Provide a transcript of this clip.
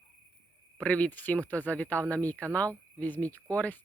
Привіт всім, хто завітав на мій канал. Візьміть користь.